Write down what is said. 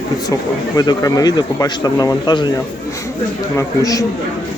Під соку. Вийде окреме відео, побачите там навантаження на кущ.